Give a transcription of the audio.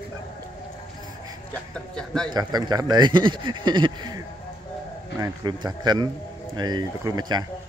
ចាស់ទឹកចាស់ដី ចាស់ទឹកចាស់ដី ហើយគ្រូម្ចាស់ធិនហើយលោកគ្រូម្ចាស់។